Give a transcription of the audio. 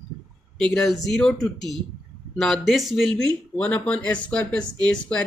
Integral 0 to t. Now this will be 1 upon s square plus a square.